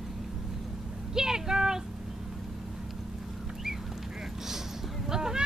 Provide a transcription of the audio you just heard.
Get it, girls. Look behind.